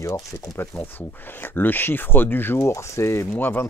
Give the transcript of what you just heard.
C'est complètement fou. Le chiffre du jour, c'est moins